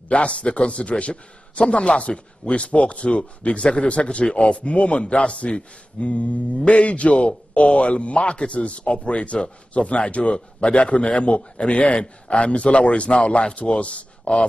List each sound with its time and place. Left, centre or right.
0.1 s a man's voice: left